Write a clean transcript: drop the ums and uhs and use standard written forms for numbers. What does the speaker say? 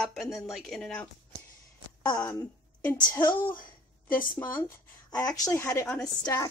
Up and then like in and out. Until this month, I actually had it on a stack.